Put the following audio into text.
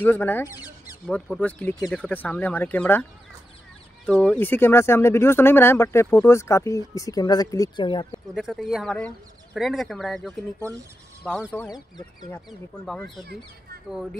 Videos बनाए, बहुत photos click किए। देख सकते हैं सामने हमारे कैमरा, तो इसी कैमरा से हमने वीडियोज़ तो नहीं बनाए बट फोटोज़ काफ़ी इसी कैमरा से क्लिक किए हुए यहाँ पे। तो देख सकते हैं ये हमारे फ्रेंड का कैमरा है जो कि निकॉन 5200 है। देख सकते हैं यहाँ पे निकॉन 5200D। तो।